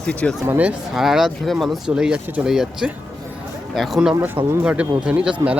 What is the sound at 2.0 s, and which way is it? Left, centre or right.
Speech, centre.